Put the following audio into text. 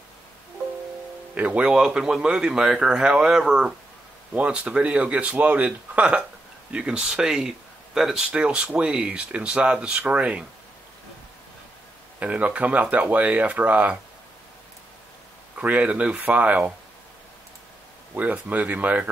It will open with Moviemaker. However, once the video gets loaded, you can see that it's still squeezed inside the screen. And it'll come out that way after I create a new file with Movie Maker.